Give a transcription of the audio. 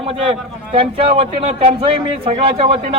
मध्ये त्यांच्या वतीनं, त्यांचंही मी सगळ्याच्या वतीनं.